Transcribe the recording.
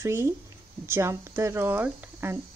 3, jump the rod and